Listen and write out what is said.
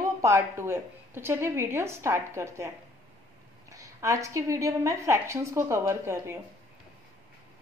वो पार्ट 2 है। तो चलिए वीडियो स्टार्ट करते हैं। आज की वीडियो में मैं फ्रैक्शंस को कवर कर रही हूँ।